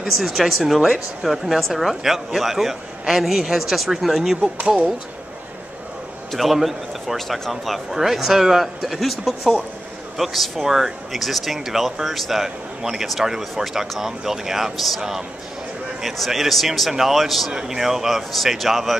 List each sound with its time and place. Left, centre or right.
0.0 s speech: centre
4.6 s speech: right
6.3 s speech: centre
17.5 s speech: centre